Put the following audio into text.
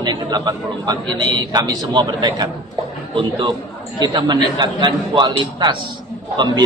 Yang ke-84 ini kami semua bertekad untuk kita meningkatkan kualitas pembinaan.